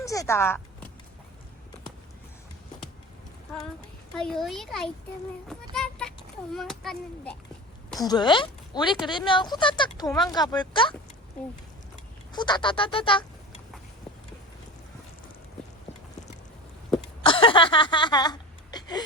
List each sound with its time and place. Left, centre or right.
0.0 s speech: centre
4.1 s a child's voice: centre
8.0 s speech: centre
10.1 s a child's voice: centre
10.3 s speech: centre
12.3 s speech: centre
17.2 s a sound: centre